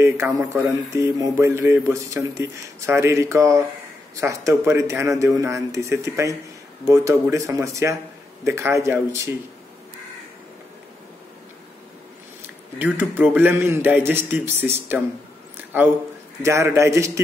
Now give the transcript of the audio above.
କାମ କରନ୍ତି, ମୋବାଇଲରେ ବସିଛନ୍ତି, ଶାରୀରିକ ସ୍ୱାସ୍ଥ୍ୟ ଉପରେ ଧ୍ୟାନ ଦେଉନାହାନ୍ତି, ସେଥିପାଇଁ ବହୁତ ଗୁଡ଼ିଏ ସମସ୍ୟା ଦେଖାଯାଉଛି। Due to problem in digestive system, ଆଉ ଯାହାର ଡାଇଜେଷ୍ଟିଭ।